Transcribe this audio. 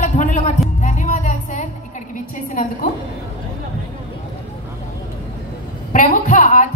ధ్వనుల మధ్య ధన్యవాదాలు సార్ ఇక్కడికి విచ్చేసినందుకు. ప్రముఖ.